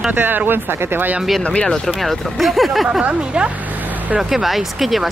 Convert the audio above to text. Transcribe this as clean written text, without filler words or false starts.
No te da vergüenza que te vayan viendo. Mira al otro, mira al otro. No, pero mamá, mira. ¿Pero qué vais? ¿Qué llevas?